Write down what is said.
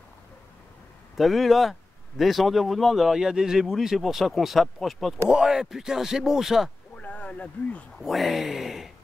T'as vu là? Descendez, on vous demande. Alors il y a des éboulis, c'est pour ça qu'on s'approche pas trop. Ouais, putain, c'est beau ça. Oh là, la buse. Ouais.